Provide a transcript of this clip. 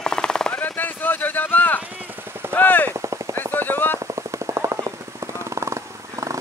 अरे तनी सोच हो जाबा। ए तनी सोच होवा।